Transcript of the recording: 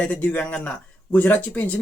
दिव्यांगांना. गुजरातची पेन्शन.